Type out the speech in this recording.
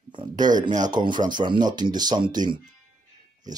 From dirt mi a come from, from nothing to something. Yuh